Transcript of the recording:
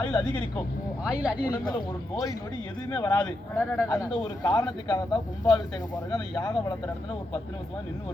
ஆயுள் அதிகரிக்கும். ஆயுள் அதிகரிக்கும். உடம்புல ஒரு நோய் நொடி எதுவுமே வராது. அந்த ஒரு காரணத்துக்காக தான் கும்பாபிஷேகம் போறாங்க. அந்த யாகம் வளர்த்துற இடத்துல ஒரு 10 நிமிஷமா நின்று.